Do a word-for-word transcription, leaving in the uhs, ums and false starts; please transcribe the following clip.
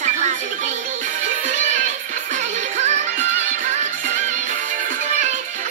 Top five in the game.